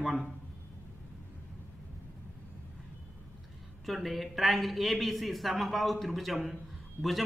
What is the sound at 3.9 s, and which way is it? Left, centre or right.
Speech, centre.